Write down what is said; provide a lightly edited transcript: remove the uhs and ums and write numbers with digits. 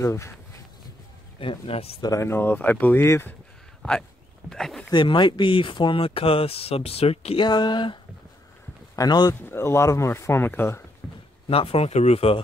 Of ant nests that I know of. I believe they might be Formica subcircula. I know that a lot of them are Formica, not Formica rufa.